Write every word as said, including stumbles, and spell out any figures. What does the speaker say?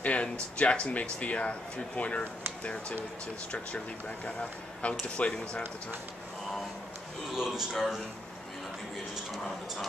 And Jackson makes the uh, three-pointer there to, to stretch their lead back out. How, how deflating was that at the time? Um, it was a little discouraging. I mean, I think we had just come out of the time.